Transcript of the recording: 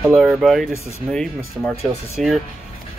Hello everybody, this is me, Mr. Martell Sincere.